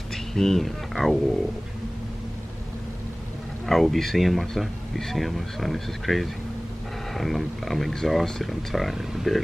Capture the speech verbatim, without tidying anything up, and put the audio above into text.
I will I will be seeing my son. Be seeing my son. This is crazy. And I'm, I'm exhausted. I'm tired. I barely.